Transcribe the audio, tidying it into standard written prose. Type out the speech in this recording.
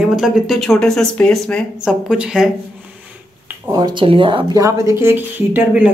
मतलब इतने छोटे से स्पेस में सब कुछ है। और चलिए अब यहाँ पे देखिए एक हीटर भी लगा।